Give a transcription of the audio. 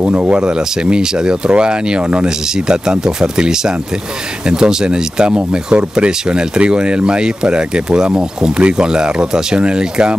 Uno guarda la semilla de otro año, no necesita tanto fertilizante, entonces necesitamos mejor precio en el trigo y en el maíz para que podamos cumplir con la rotación en el campo.